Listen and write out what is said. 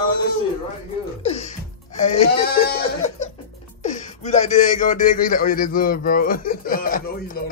That shit right here. Hey. We like, there you go, there you go. He like, oh yeah, this good, bro. No, he.